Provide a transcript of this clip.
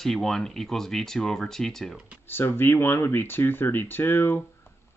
T1 equals V2 over T2. So V1 would be 232.